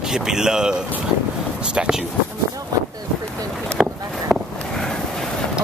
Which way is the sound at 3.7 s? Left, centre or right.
Centre.